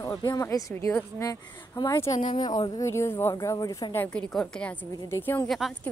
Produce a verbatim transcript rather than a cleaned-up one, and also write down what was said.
और भी हमारे इस वीडियोस में, हमारे चैनल में और भी वीडियोस वार्डरोब और डिफरेंट टाइप के डेकोर के लिहाज से वीडियो देखे होंगे। आज की।